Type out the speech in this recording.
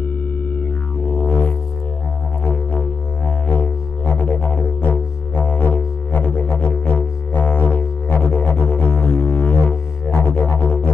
(no speech)